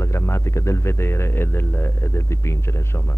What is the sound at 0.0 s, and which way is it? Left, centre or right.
Speech, left.